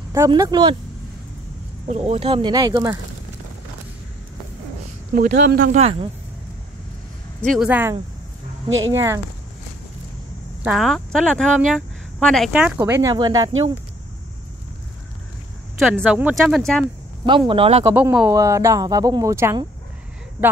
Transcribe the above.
Thơm nức luôn. Ôi, thơm thế này cơ mà. Mùi thơm thoang thoảng, dịu dàng, nhẹ nhàng. Đó, rất là thơm nhá. Hoa đại cát của bên nhà vườn Đạt Nhung, chuẩn giống 100%. Bông của nó là có bông màu đỏ và bông màu trắng. Đỏ.